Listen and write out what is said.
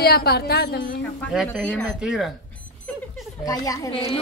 Apartate. Este sí me tira. Cállate.